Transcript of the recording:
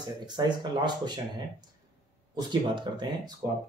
Exercise का last question है उसकी बात करते हैं। इसको आप।